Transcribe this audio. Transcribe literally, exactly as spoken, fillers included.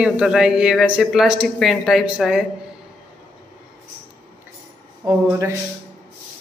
उतर रहा है। ये वैसे plastic paint type सा है। और।